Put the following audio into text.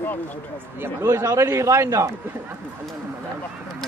Luis, hau richtig rein da.